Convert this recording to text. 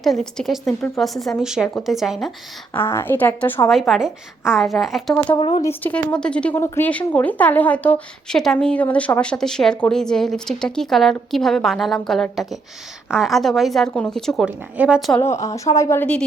একটা লিপস্টিকের simple process আমি শেয়ার করতে চাই না, এটা একটা সবাই পারে। আর একটা কথা বলবো, লিপস্টিকের মধ্যে যদি কোনো ক্রিয়েশন করি তাহলে হয়তো সেটা আমি তোমাদের সবার সাথে শেয়ার করি যে লিপস্টিকটা কী কালার, কীভাবে বানালাম কালারটাকে, আর আদারওয়াইজ আর কোনো কিছু করি না। এবার চলো, সবাই বলে দিদি।